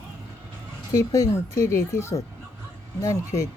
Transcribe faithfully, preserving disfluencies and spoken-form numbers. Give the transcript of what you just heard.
ที่พึ่งที่ดีที่สุด นั่นคือ